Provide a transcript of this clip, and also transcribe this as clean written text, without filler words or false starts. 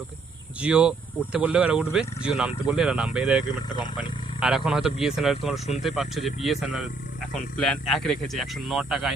জিও উঠতে বললেও এরা উঠবে, জিও নামতে বললে এরা নামবে। এরা এরকম একটা কোম্পানি। আর এখন হয়তো বিএসএনএল তোমরা শুনতে পাচ্ছ যে বিএসএনএল এখন প্ল্যান এক রেখেছে 109 টাকায়।